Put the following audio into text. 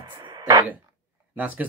There you go. And that's because